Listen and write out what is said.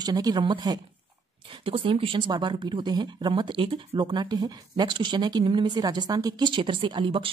Question है कि रम्मत है। देखो सेम क्वेश्चंस बार बार रिपीट होते हैं। रम्मत एक लोकनाट्य है। नेक्स्ट क्वेश्चन है कि निम्न में से राजस्थान के किस क्षेत्र से अलीबख्श